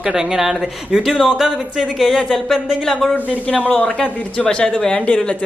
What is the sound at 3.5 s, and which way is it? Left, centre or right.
Speech, left.